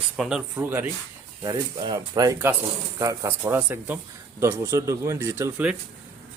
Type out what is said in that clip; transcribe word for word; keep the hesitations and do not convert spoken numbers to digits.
Expander pro গাড়ি। গাড়ি আহ, প্রায় কাজ কা- কাজ করা আছে একদম। দশ বছর document, digital plate.